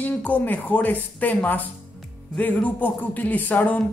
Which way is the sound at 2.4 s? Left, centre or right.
Left.